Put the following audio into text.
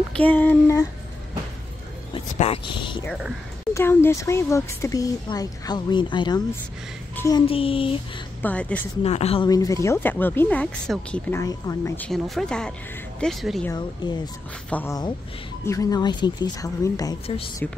Pumpkin. What's back here? Down this way looks to be like Halloween items, candy, but this is not a Halloween video. That will be next, so keep an eye on my channel for that. This video is fall, even though I think these Halloween bags are super